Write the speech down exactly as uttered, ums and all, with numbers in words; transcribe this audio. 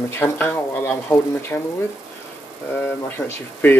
The cam ow, I'm holding the camera with. Um, I can actually feel.